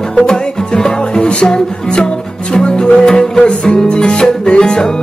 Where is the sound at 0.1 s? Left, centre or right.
Centre.